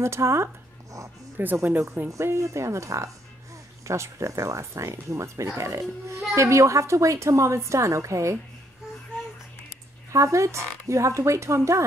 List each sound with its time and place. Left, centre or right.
0.0 s speech: right
1.4 s speech: right
2.0 s speech: right
10.1 s speech: right